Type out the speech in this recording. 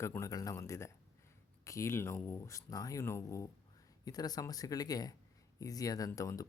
ಗುಣಗಳನ್ನ ಹೊಂದಿದೆ. ಕೀಲು ನೋವು, ಸ್ನಾಯು ನೋವು ಈ ಥರ ಸಮಸ್ಯೆಗಳಿಗೆ ಈಸಿಯಾದಂಥ ಒಂದು.